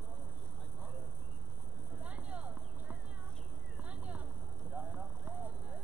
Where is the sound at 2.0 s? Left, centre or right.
Right.